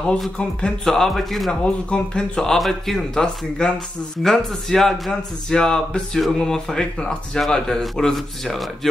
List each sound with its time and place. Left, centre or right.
0.4 s a man's voice: centre
1.5 s speech: centre
2.5 s a man's voice: centre
5.5 s a man's voice: centre